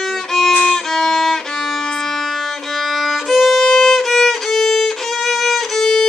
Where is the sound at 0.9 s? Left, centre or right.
Centre.